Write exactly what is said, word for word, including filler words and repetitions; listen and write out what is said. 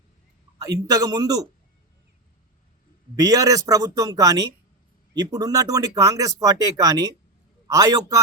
ఇంతకు ముందు బీఆర్ఎస్ ప్రభుత్వం కానీ, ఇప్పుడున్నటువంటి కాంగ్రెస్ పార్టీ కానీ ఆ యొక్క.